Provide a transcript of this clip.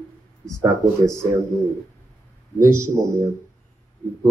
Está acontecendo neste momento em